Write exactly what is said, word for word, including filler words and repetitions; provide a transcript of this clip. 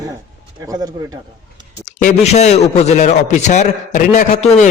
এক হাজার করে টাকা। এ বিষয়ে উপজেলার অফিসার রিনা খাতুন।